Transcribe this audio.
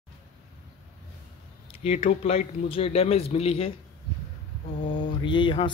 ये ट्यूबलाइट मुझे डैमेज मिली है और ये यहाँ।